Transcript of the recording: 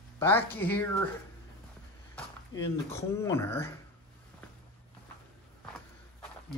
Back here in the corner,